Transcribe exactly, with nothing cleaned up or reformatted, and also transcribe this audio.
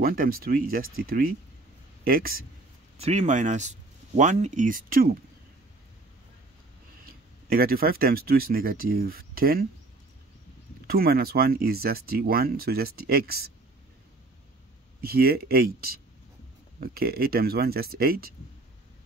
one times three is just three x. three minus one is two. Negative five times two is negative ten. two minus one is just one, so just x. Here eight. Okay, eight times one, just eight.